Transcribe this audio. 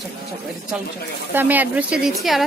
তো আমি অ্যাড্রেসটি দিচ্ছি। আর।